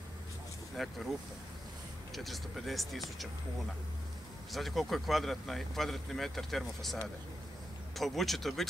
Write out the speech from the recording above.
Nekakve rupe. 450.000 kuna. Znate koliko je kvadratni metar termofasade? Pa obučite običnu.